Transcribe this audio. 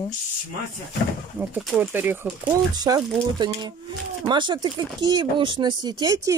Мася. Вот такой вот орехокол. Сейчас будут они. Маша, ты какие будешь носить? Эти?